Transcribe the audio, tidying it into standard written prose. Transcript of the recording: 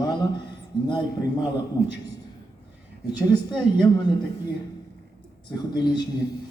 І навіть приймала участь. І через те є в мене такі психоделічні.